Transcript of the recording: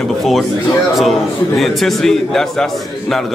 Before, so the intensity, that's not